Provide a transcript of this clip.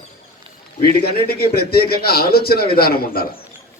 వీటికన్నిటికీ ప్రత్యేకంగా ఆలోచన విధానం ఉండాలి.